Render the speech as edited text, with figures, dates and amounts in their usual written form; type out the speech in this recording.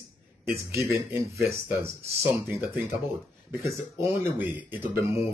It's giving investors something to think about, because the only way it will be moving.